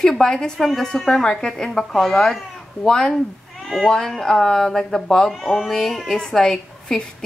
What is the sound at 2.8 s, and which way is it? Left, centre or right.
Speech, centre.